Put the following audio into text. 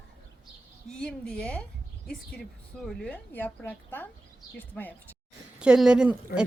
Yiyeyim diye İskilip usulü yapraktan yırtma yapacağım. Kellerin.